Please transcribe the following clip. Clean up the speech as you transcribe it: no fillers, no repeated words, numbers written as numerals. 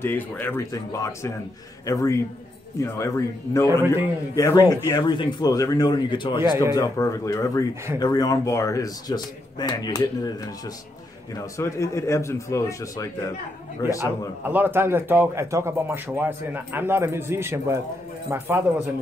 Days where everything locks in, every note everything flows. Everything flows. Every note on your guitar just comes out perfectly, or every arm bar is just, man, you're hitting it and it's just, you know, so it ebbs and flows just like that. Very similar. A lot of times I talk about martial arts, and I'm not a musician, but my father was a